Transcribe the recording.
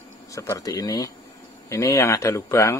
Seperti ini. Ini yang ada lubang.